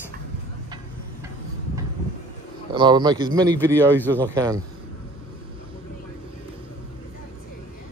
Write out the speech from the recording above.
And I will make as many videos as I can.